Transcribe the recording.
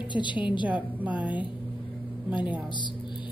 To change up my nails.